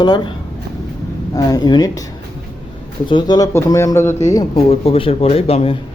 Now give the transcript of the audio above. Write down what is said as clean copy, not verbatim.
তলার ইউনিট। তো চতুর্থ তলার প্রথমে আমরা যদি প্রবেশের পরেই বামে